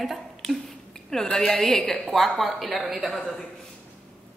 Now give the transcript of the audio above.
El otro día dije que cuac, cuac, y la ranita me hace así.